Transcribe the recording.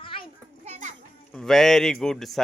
Very good.